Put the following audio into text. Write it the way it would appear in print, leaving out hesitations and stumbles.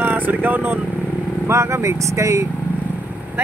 Surigao nun, mga kamix, kay.